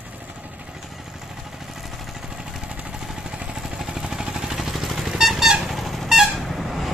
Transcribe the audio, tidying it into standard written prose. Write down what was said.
(no speech)